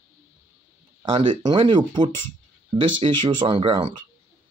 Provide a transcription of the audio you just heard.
And when you put these issues on ground,